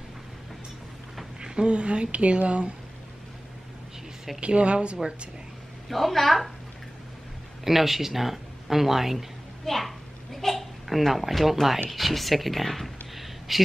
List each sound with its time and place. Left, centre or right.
1.4 s a woman's voice: right
4.4 s a woman's voice: right
5.9 s a woman's voice: centre
7.6 s speech: centre
9.7 s a child's voice: centre